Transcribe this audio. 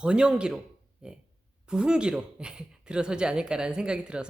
번영기로, 부흥기로 들어서지 않을까라는 생각이 들어서.